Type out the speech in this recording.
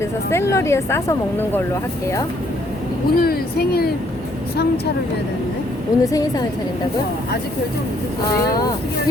그래서 샐러리에 싸서 먹는 걸로 할게요. 오늘 생일 상 차려줘야 되는데. 오늘 생일상을 차린다고요? 아직 결정 못했어. 내일 어떻게.